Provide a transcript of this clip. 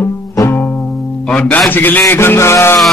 Ɔ, da sigilen kan.